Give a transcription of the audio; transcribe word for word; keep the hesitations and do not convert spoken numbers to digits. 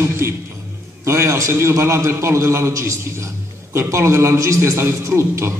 P I P. Noi ho sentito parlare del polo della logistica. Quel polo della logistica è stato il frutto.